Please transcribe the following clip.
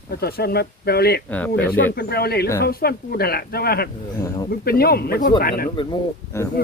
เขาจะชวนมาแปลเลข ปู่เนี่ยชวนเพิ่นไปเอาเลข หรือเขาชวนปู่นั่นแหละ แต่ว่ามันเป็นโยมในความฝันน่ะ มันเป็นหมู่ เป็นหมู่